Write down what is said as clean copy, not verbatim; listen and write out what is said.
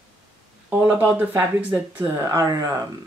All about the fabrics that are